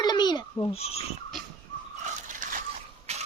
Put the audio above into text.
മീന്.